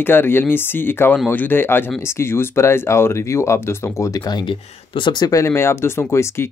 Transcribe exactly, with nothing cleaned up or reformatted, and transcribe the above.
का रियलमी सी इक्यावन मौजूद है। आज हम इसकी यूज़ प्राइस और रिव्यू आप दोस्तों को दिखाएंगे। तो सबसे पहले मैं आप दोस्तों को इसकी।